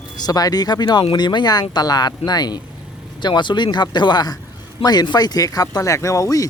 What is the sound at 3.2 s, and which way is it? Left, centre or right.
Speech, left.